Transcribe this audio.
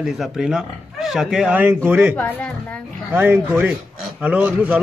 Les apprenants, chacun a un goré. A un goré. Alors nous allons.